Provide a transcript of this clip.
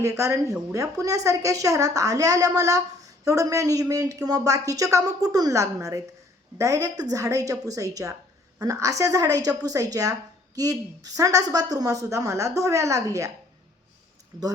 कारण एवढ्या पुण्यासारख्या शहरात आल्या आल्या मला एवढं मॅनेजमेंट किंवा बाकीचे कामं कुठून लागणार आहेत? डायरेक्ट झाडायच्या पुसायच्या आणि अशा झाडायच्या पुसायच्या की संडास बाथरूमासुद्धा मला धुव्या लागल्या.